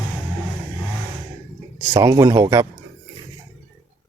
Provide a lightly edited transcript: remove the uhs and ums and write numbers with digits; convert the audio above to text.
2x6ครับ